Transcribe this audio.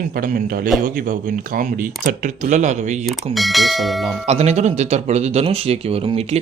படம் என்றாலே யோகி பாபுவின் காமெடி சற்று துள்ளலாகவே இருக்கும் என்றே சொல்லலாம். அதனைத் தொடர்ந்து தற்பொழுது தனுஷ் இயக்கி வரும் இட்லி.